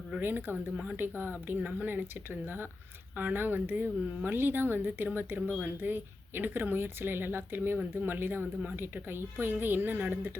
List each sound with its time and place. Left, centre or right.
0.2 s a woman's voice: right
3.2 s a woman's voice: right